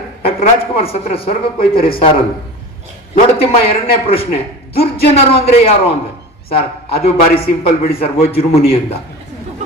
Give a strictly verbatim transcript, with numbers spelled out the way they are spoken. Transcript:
Doctor Rajkumar ಸತ್ರ ಸ್ವರ್ಗಕ್ಕೆ ಹೋಯ್ತಾರೆ sir ಅಂದ. ನೋಡುತ್ತಿಮ್ಮ, ಎರಡನೇ ಪ್ರಶ್ನೆ, ದುರ್ಜನರು ಅಂದ್ರೆ ಯಾರು ಅಂದ. ಸರ್, ಅದು ಬಾರಿ ಸಿಂಪಲ್ ಬಿಡಿ ಸರ್, ವಜ್ರಮುನಿ ಅಂದ.